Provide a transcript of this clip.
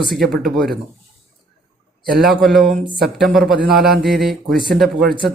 വിശ്വസിക്കപ്പെട്ടു പോരുന്നു. എല്ലാ കൊല്ലവും സെപ്റ്റംബർ 14-ാം തീയതി കുരിശിന്റെ പുകഴ്ച.